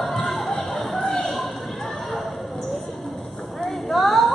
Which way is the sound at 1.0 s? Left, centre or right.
Centre.